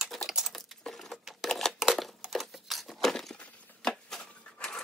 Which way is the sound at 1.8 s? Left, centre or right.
Centre.